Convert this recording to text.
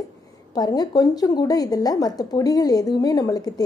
பாருங்கள், கொஞ்சம் கூட இதில் மற்ற பொடிகள் எதுவுமே நம்மளுக்கு